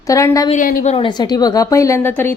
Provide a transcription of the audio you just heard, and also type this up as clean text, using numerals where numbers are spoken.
तर अंडा बिर्याणी बनवण्यासाठी बघा, पहिल्यांदा तरी.